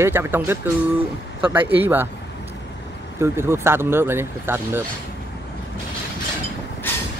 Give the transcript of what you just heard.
ចាប់ពីតុងទៀតគឺសុទ្ធដៃអ៊ីបាទគឺគេធ្វើផ្សារទំនើបឡើយនេះគឺផ្សារទំនើប។